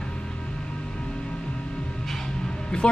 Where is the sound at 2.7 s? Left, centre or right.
Left.